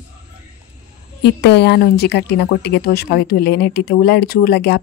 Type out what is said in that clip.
ಇತ್ತೆ ಯಾನೊಂಜಿ ಕಟ್ಟಿನ ಕೊಟ್ಟಿಗೆ ತೋಜ್ಪಾವೆ ತೂಲೆ. ನೆಟ್ಟಿತ್ತೆ ಉಲಾಯ್ಡ್ ಚೂರ್ಲ ಗ್ಯಾಪ್.